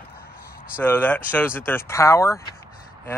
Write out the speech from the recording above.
So that shows that there's power.